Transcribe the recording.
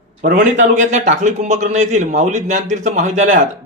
परभणी तालुक्यातल्या टाकळी कुंभकर्ण येथील माऊली ज्ञानतीर्थ महाविद्यालयात.